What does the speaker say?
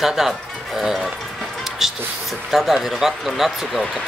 Što se tada vjerovatno nacugao.